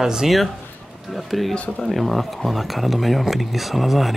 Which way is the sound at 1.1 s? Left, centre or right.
Centre.